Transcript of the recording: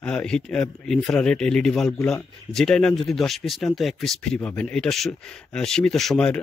Hit infrared LED বাল্বগুলো যেটাই নেন, যদি 10 পিস নেন তো 1 পিস ফ্রি পাবেন। এটা সীমিত সময়ের।